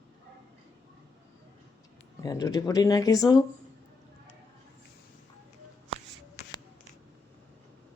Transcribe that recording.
તૂટી ફૂટી નાખીશું.